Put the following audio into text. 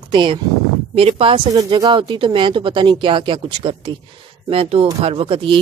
हैं। मेरे पास अगर जगह होती तो मैं तो पता नहीं क्या क्या कुछ करती। मैं तो हर वक्त यही।